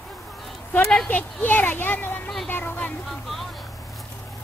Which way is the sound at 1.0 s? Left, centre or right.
Left.